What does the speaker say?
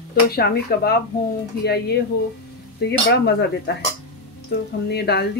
तो शामी कबाब हो या ये हो तो ये बड़ा मज़ा देता है। तो हमने ये डाल दी।